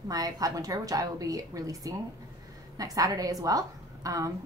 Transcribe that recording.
My Plaid Winter, which I will be releasing next Saturday as well.